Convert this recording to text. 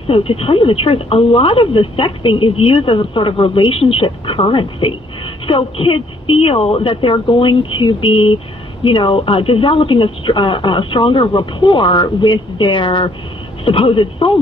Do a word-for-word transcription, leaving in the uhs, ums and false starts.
So to tell you the truth, a lot of the sexting is used as a sort of relationship currency. So kids feel that they're going to be, you know, uh, developing a, uh, a stronger rapport with their supposed soulmate.